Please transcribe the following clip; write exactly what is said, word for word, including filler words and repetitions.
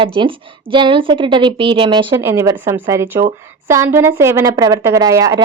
Jins, general secretary P Rameshan എന്നിവർ സംസാരിച്ചു. സാന്ത്വന സേവന പ്രവർത്തകരായ.